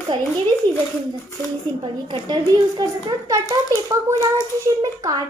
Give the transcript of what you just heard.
करेंगे भी सीजर की मदद से ही, सिंपली कटर भी यूज़ कर सकते हो। कटर पेपर को ज़्यादा अच्छी शेप में काट।